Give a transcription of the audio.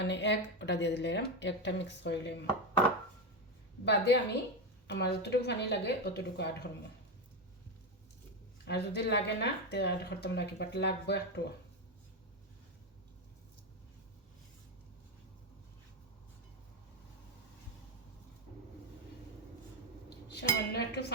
মানে এগ ওটা দিয়া দিলাম, এগটা মিক্স করিলাম। বাদে আমি আমার যতটুকু পানি লাগে অতটুকু অ্যাড করবো। আর যদি লাগে না, তে অ্যাড করতাম না, বাট লাগবো একটু। সামান্য একটু।